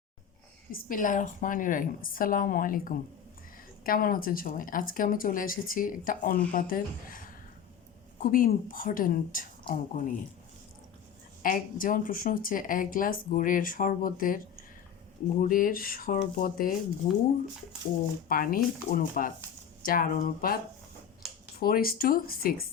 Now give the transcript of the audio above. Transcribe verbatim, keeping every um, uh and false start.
বিসমিল্লাহ রহমান রহিম। আসসালামু আলাইকুম, কেমন আছেন সবাই? আজকে আমি চলে এসেছি একটা অনুপাতের খুবই ইম্পর্ট্যান্ট অঙ্ক নিয়ে। এক যেমন প্রশ্ন হচ্ছে, এক গ্লাস গুড়ের শরবতের গুড়ের শরবতে গুড় ও পানির অনুপাত চার অনুপাত four is to six.